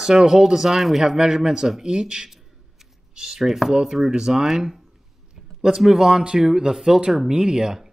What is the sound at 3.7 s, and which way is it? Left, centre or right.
Speech, centre.